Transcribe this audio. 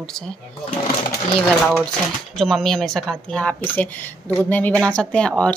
Oats है, ये वाला ओट्स है जो मम्मी हमेशा खाती है। आप इसे दूध में भी बना सकते हैं और।